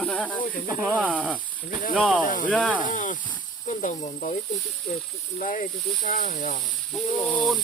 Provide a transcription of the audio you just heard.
Yog, yog. Koj ntaus npaum ntaus ib tug laib ib tug tub sab yog.